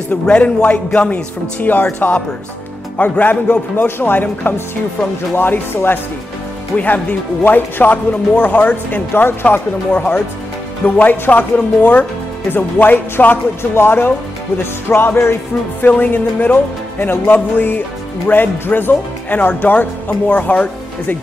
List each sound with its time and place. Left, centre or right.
0.3 s a man's voice: left
1.6 s speech: left
3.7 s speech: left
14.6 s music: left
15.8 s speech: left